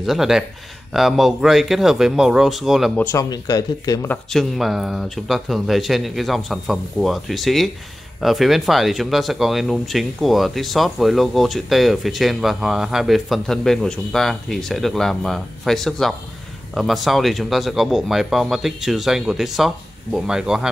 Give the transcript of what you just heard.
Rất là đẹp. Màu gray kết hợp với màu rose gold là một trong những cái thiết kế mà đặc trưng mà chúng ta thường thấy trên những cái dòng sản phẩm của Thụy Sĩ. Ở phía bên phải thì chúng ta sẽ có cái núm chính của Tissot với logo chữ T ở phía trên, và hai bên phần thân bên của chúng ta thì sẽ được làm phay xước dọc. Ở mặt sau thì chúng ta sẽ có bộ máy Powermatic trừ danh của Tissot. Bộ máy có